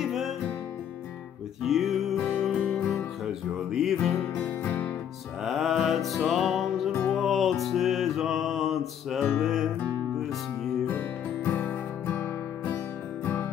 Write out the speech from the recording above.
With you, 'cause you're leaving. Sad songs and waltzes aren't selling this year.